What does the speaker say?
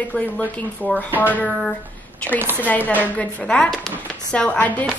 Looking for harder treats today that are good for that. So I did